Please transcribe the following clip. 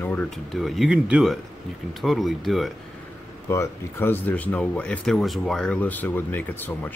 Order to do it. You can do it. You can totally do it. But because there's no, if there was wireless, it would make it so much